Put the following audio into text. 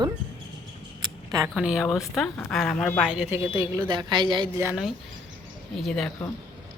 তা এখন এই অবস্থা। আর আমার বাইরে থেকে তো এগুলো দেখাই যায় জানোই। এই যে দেখো।